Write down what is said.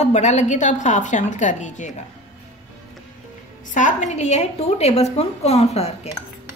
बड़ा लगे तो आप हाफ शामिल कर लीजिएगा। साथ मैंने लिया है 2 टेबलस्पून कॉर्नफ्लावर के।